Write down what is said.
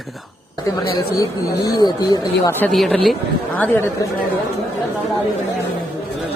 സത്യം പറഞ്ഞാൽ ഈ തിയേറ്ററിൽ, ഈ വർഷ തിയേറ്ററിൽ ആദ്യമായിട്ട് ഇത്രയും ക്രൗഡ്. ആദ്യമായിട്ട്.